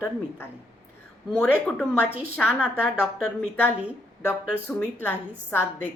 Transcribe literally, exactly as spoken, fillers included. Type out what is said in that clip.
मिताली. मोरे कुटुंबाची शान आता doctor Mithali doctor सुमितलाही साथ देत.